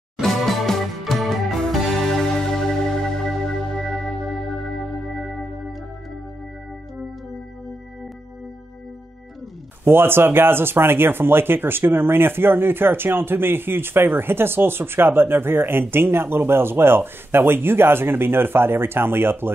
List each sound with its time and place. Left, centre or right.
0.2 s music: centre
5.0 s music: centre
9.8 s speech: right